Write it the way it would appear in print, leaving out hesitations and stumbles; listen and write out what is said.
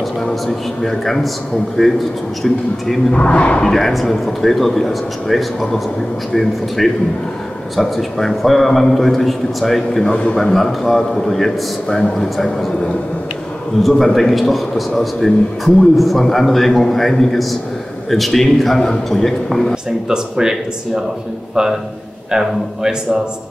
Aus meiner Sicht mehr ganz konkret zu bestimmten Themen, die die einzelnen Vertreter, die als Gesprächspartner zur Verfügung stehen, vertreten. Das hat sich beim Feuerwehrmann deutlich gezeigt, genauso beim Landrat oder jetzt beim Polizeipräsidenten. Und insofern denke ich doch, dass aus dem Pool von Anregungen einiges entstehen kann an Projekten. Ich denke, das Projekt ist hier auf jeden Fall äußerst